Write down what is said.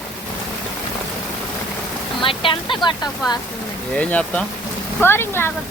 మట్టి అంతా కొట్టకపోతుంది. ఏం చేస్తాం? బోరింగ్ లాగా.